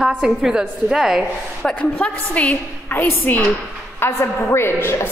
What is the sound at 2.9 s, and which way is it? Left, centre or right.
A woman's voice, left.